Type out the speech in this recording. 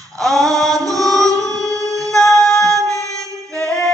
A nunna min pe.